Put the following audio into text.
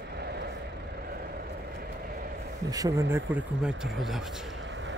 Išao me nekoliko metara odavde.